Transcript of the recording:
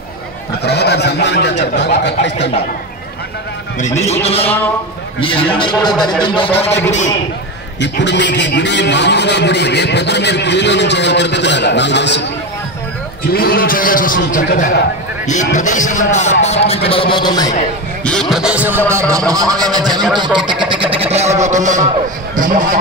ఇప్పుడు తర్వాత ఆయన సన్మానం చేస్తారు, బాగా కట్టలిస్తాను. మరి ఎందుకు చెబుతున్నాను, మీ అందరూ కూడా దరిద్రం పోవడానికే గుడి. ఇప్పుడు మీకు ఈ గుడి మామూలుగా గుడి, రేపు పొద్దున మీరు క్యూలో నుంచి తిరుపతి నాకు తెలుసు, క్యూలో నుంచి చేయాల్సి వస్తుంది చక్కగా. ఈ ప్రదేశం అంతా అపార్ట్మెంట్లు బలబోతున్నాయి. ఈ ప్రదేశం అంతా బ్రహ్మాండమైన జనంతో కిట కిట కిట కిటలాడబోతున్నారు. బ్రహ్మాండ.